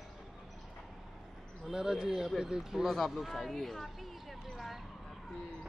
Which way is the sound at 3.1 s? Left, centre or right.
Centre.